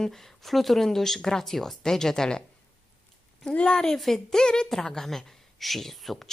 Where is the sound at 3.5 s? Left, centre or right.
Left.